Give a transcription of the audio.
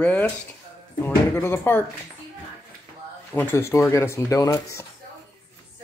Rest, and we're gonna go to the park. Went to the store, get us some donuts.